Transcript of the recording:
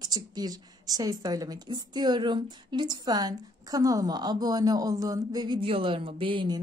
Küçük bir şey söylemek istiyorum. Lütfen kanalıma abone olun ve videolarımı beğenin.